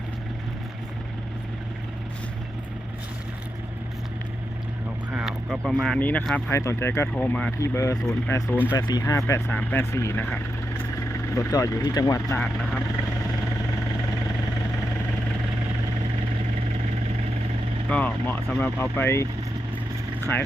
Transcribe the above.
คร่าวๆก็ประมาณนี้นะครับ ใครสนใจก็โทรมาที่เบอร์ 0808458384 นะครับ รถจอดอยู่ที่จังหวัดตากนะครับ ก็เหมาะสำหรับเอาไป ขาย